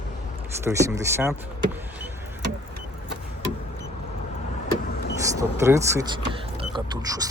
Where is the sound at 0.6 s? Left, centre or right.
Centre.